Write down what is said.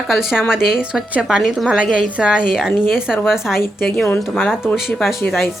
कलशामध्ये स्वच्छ पाणी तुम्हाला घ्यायचं आहे आणि हे सर्व साहित्य घेऊन तुम्हाला तुळशीपाशी जायचं.